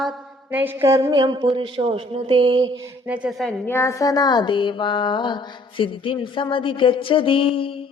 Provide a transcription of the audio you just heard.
നൈഷ്കർമ്മ്യം പുരുഷോഷ്ണുതേ ന ച സന്യാസനാദേവാ സിദ്ധിം സമധിഗച്ഛതി.